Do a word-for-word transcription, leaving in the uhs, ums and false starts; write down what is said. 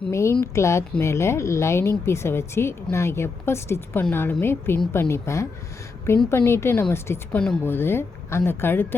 Main cloth மேலே lining பீஸை வச்சு நான் எப்போ ஸ்டிச் பண்ணாலுமே பின் பண்ணிப்பேன். பின் பண்ணிவிட்டு நம்ம ஸ்டிச் பண்ணும்போது அந்த கழுத்தை.